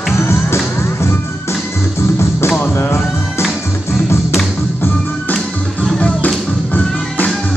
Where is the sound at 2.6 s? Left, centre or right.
Left.